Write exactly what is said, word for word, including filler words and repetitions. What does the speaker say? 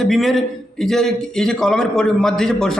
বিমের এই যে এই যে কলামের মধ্যে যে পোর্শন।